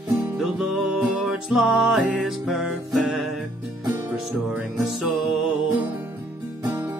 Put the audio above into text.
The Lord's law is perfect, restoring the soul.